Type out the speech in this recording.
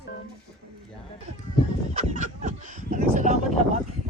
Anong salamat labat?